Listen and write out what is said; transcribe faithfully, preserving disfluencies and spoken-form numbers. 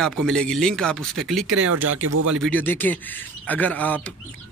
आपको मिलेगी लिंक, आप उस पर क्लिक करें और जाके वो वाली वीडियो देखें। अगर आप।